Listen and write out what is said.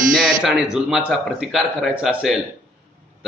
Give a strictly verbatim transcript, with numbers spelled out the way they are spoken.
अन्यायाचा आणि जुलमाचा प्रतिकार करायचा असेल.